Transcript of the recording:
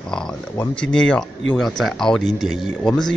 啊，我们今天又要再凹0.1，我们是。